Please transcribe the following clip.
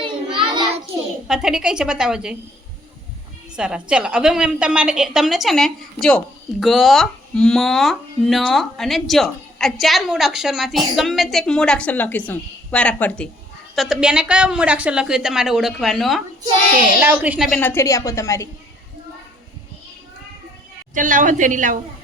હથેળી કઈ છે બતાવો જોઈએ. સરસ. ચલો, હવે હું એમ તમને છે ને, જો ગ, મ, ન અને જ, આ ચાર મૂળ અક્ષરમાંથી ગમે તે એક મૂળ અક્ષર લખીશું વારાફરતી. તો બેને કયો મૂળ અક્ષર લખ્યો એ તમારે ઓળખવાનો છે. લાવો કૃષ્ણાબેન, હથેળી આપો તમારી. ચલ, લાવો હથેળી લાવો.